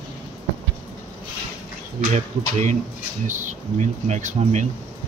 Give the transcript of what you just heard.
So we have to drain this milk, maximum milk.